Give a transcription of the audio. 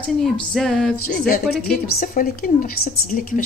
عاوتاني بزاف بزاف، ولكن بزاف، ولكن خصها تسدلك.